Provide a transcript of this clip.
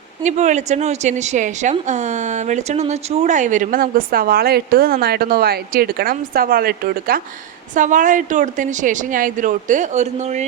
ഇനിയിപ്പോൾ വെളിച്ചെണ്ണ ഒഴിച്ചതിന് ശേഷം വെളിച്ചെണ്ണ ഒന്ന് ചൂടായി വരുമ്പോൾ നമുക്ക് സവാള ഇട്ട് നന്നായിട്ടൊന്ന് വഴറ്റിയെടുക്കണം. സവാള ഇട്ട് കൊടുക്കുക. സവാള ഇട്ട് കൊടുത്തതിന് ശേഷം ഞാൻ ഇതിലോട്ട് ഒരു നുള്ളി